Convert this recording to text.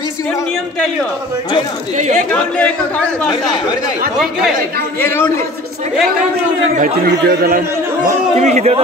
त्यो नियम त्यही हो। एक राउन्डले एक उठाउनु पर्छ। भाइ तिमी खिच्यौ त, तिमी खिच्यौ त।